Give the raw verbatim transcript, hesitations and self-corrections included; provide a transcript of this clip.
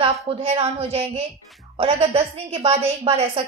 आप खुद हैरान हो जाएंगे। और अगर दस दिन के बाद एक बार ऐसा।